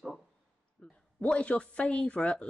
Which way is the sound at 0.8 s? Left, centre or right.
Left.